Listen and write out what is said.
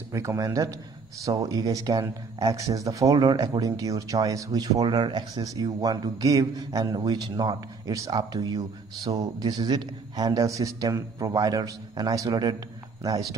Recommended. So you guys can access the folder according to your choice, which folder access you want to give and which not. It's up to you. So this is it, handle system providers and isolated.